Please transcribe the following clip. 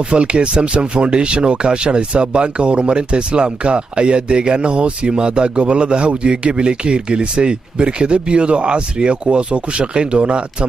Falkee Zamzam Foundation oo kaashanaysa Baanka Horumarinta Islaamka ayaa deegaana hoos yimaada gobolada Hawd iyo Gabiley ka hirgelisay berkado biyood oo casriya, kuwaasoo ku shaqayn doona.